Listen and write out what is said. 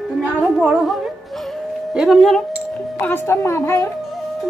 তুমি আরো বড় হবে, এরকম যেন পাঁচটা মা ভাইয়ের।